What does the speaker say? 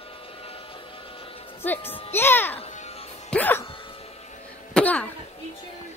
6. Yeah! Blah! Blah.